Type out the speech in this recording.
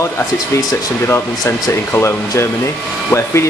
At its Research and Development Centre in Cologne, Germany, where 3D